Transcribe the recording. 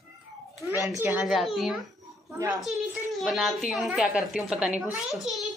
Friend के यहाँ जाती हूँ या बनाती हूँ, क्या करती हूँ पता नहीं कुछ तो।